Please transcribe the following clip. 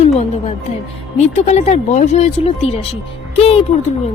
বন্দ্যোপাধ্যায়ের। মৃত্যুকালে তার বয়স হয়েছিল 83। কে এই প্রতুল?